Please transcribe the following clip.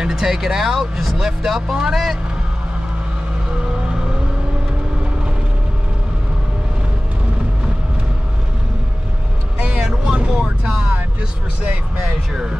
And to take it out, just lift up on it. And one more time, just for safe measure.